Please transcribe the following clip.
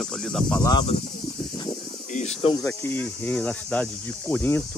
Ali da palavra. E estamos aqui na cidade de Corinto.